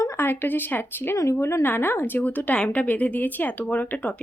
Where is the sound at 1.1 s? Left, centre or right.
Left.